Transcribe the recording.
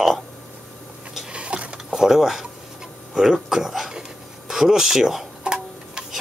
これはブルックのだ。プロ仕様。